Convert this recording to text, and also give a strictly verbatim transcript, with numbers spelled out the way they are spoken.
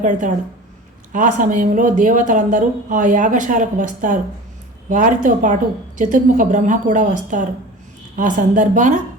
పెడతాడు. ఆ సమయంలో దేవతలందరూ ఆ యాగశాలకు వస్తారు. వారితో పాటు చతుర్ముఖ బ్రహ్మ కూడా వస్తారు. ఆ సందర్భాన.